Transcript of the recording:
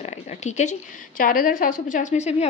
आएगा। ठीक है जी, 4750 में से भी।